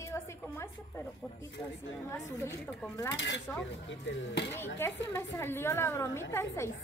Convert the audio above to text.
Así como este, pero cortito, así, un azulito con blanco son. Y que si me salió la bromita en 6.